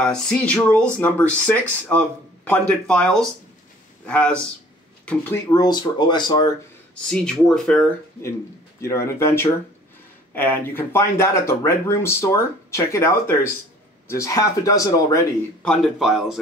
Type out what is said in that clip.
Siege Rules number 6 of Punditfiles has complete rules for OSR siege warfare in, you know, an adventure. And you can find that at the Red Room store. Check it out. There's half a dozen already Punditfiles.